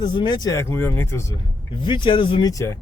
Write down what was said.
Rozumiecie, jak mówią niektórzy. Wicie, rozumiecie.